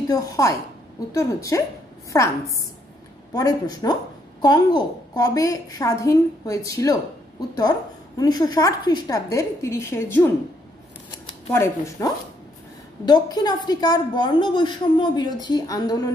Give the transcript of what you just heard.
হয়? উত্তর হচ্ছে ফ্রান্স। পরের প্রশ্ন, কঙ্গো কবে স্বাধীন হয়েছিল? উত্তর 1960 খ্রিস্টাব্দের 30শে জুন। পরের প্রশ্ন, দক্ষিণ আফ্রিকার বর্ণ বৈষম্য বিরোধী আন্দোলন।